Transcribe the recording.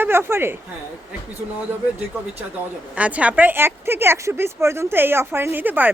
অফারে? হ্যাঁ, এক পিসও নেওয়া যাবে, যে কবে ইচ্ছা দেওয়া যাবে। আচ্ছা, আপনার 1 থেকে 100 পিস পর্যন্ত এই অফারে নিতে পারবেন।